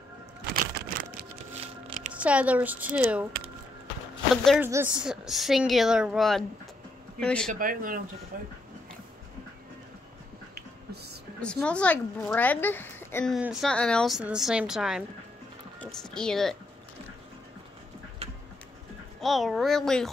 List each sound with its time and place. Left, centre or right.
2.1 s speech: centre
3.8 s a sound: centre
4.6 s speech: centre
7.5 s speech: right
11.4 s speech: centre
18.2 s a sound: right
19.2 s speech: centre